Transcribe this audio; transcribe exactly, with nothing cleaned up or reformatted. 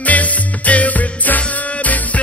Every time.